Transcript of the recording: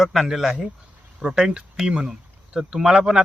Product आणलेला आहे protect P म्हणून. तर तुम्हाला पण.